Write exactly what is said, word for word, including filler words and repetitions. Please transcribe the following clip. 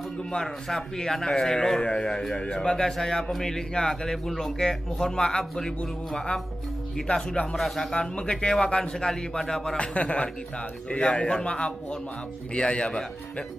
Penggemar sapi anak Selor. Eh, iya, iya, iya, iya. Sebagai saya pemiliknya Kalebun Longkek, mohon maaf beribu-ribu maaf. Kita sudah merasakan mengecewakan sekali pada para penggemar kita gitu. ya, Iya, iya. mohon maaf, mohon maaf. Gitu Iya, iya, Pak. Ya.